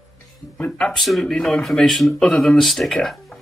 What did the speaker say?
With absolutely no information other than the sticker.